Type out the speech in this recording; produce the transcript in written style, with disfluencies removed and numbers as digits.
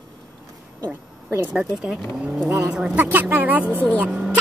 Anyway, we're gonna smoke this guy. Because that asshole is fucked up in front of us, and you see the